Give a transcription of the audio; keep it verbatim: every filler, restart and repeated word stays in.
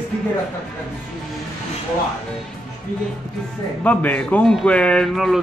Speaker attaccati su un polare, speaker che serve? Vabbè, comunque non lo